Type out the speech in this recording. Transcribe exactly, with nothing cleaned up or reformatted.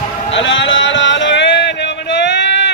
હાલો હાલો હાલો હાલો, એ લેવા માંડો એ.